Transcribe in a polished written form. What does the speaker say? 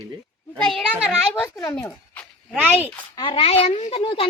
ఇంకా ఈడంగా రాయి పోసుకున్నాం మేము. రాయి, ఆ రాయి అంతా నువ్వు.